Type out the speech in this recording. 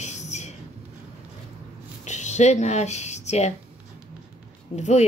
13, dwójeczka.